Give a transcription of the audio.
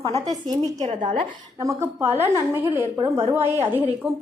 பணத்தை சேமிக்கிறதால நமக்கு பல நன்மைகள் ஏற்படும், வருவாயை அதிகரிக்கும்.